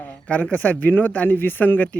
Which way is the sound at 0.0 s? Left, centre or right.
Left.